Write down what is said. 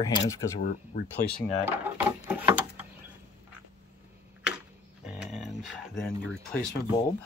Hands because we're replacing that. And then your replacement bulb.